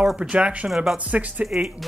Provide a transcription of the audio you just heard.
projection at about 6 to 8